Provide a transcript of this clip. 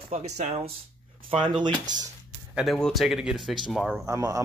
Fuck it sounds. Find the leaks, and then we'll take it to get it fixed tomorrow. I'm